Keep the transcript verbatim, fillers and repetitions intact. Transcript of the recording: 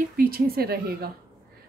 पीछे से रहेगा।